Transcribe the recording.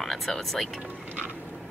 On it, so it's like.